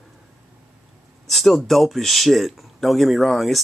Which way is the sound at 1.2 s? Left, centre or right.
Centre.